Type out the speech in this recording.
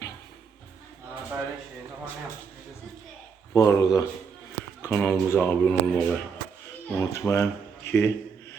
Bu arada kanalımıza abone olmayı unutmayın ki.